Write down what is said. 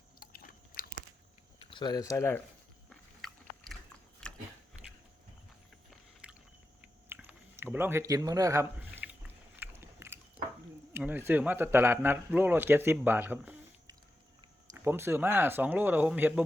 ใส่ได้ใส่ได้ ก็ไปลองเฮ็ดกินเบิ่งเด้อครับ อันนี้ซื้อมาจากตลาดนัดโลละ70 บาทครับ ผมซื้อมา2 โลแล้วผมเฮ็ดบ่